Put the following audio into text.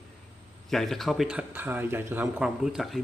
อยากจะเข้าไปทักทาย อยากจะทำความรู้จักให้